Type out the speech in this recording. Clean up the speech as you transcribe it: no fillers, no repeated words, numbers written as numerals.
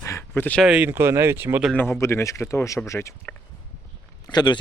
Вистачає інколи навіть модульного будиночку для того, щоб жити. Що, друзі,